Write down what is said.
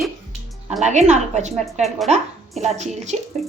అలాగే 4 పచ్చిమిరపకాయలు కూడా ఇలా చీల్చి.